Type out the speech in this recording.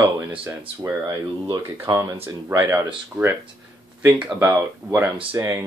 In a sense, where I look at comments and write out a script, think about what I'm saying.